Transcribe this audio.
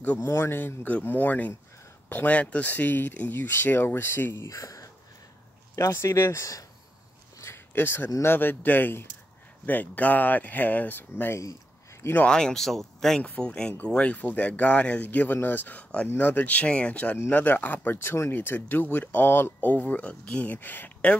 Good morning, good morning. Plant the seed and you shall receive. Y'all see this? It's another day that God has made. You know, I am so thankful and grateful that God has given us another chance, another opportunity to do it all over again.